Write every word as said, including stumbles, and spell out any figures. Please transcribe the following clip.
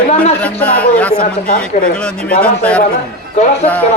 मुख्यमंत्र्यांना यासंबंधी एक वेगळं निवेदन तयार करून. कळसच केला.